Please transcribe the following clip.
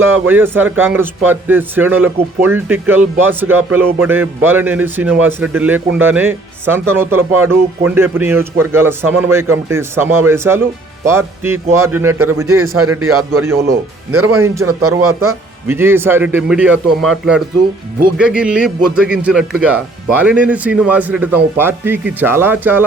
YSR Congress party శ్రేణులకు political బాస్గా పిలువబడే బాలినేని శ్రీనివాసరెడ్డి లేకుండానే సంతనూతలపాడు, కొండేపి నియోజకవర్గాల సమన్వయ కమిటీ సమావేశాలు పార్టీ కోఆర్డినేటర్ విజయసాయిరెడ్డి ఆధ్వర్యంలో నిర్వహించిన తరువాత విజయసాయిరెడ్డి మీడియాతో మాట్లాడుతూ బుగ్గగిల్లి బుజ్జగించినట్లుగా బాలినేని శ్రీనివాసరెడ్డి తమ పార్టీకి చాలా చాలా